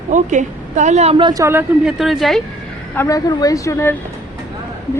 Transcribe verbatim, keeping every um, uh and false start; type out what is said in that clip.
ওকে, তাহলে আমরা চলো এখন ভেতরে যাই। আমরা এখন ওয়েস্ট জোনের।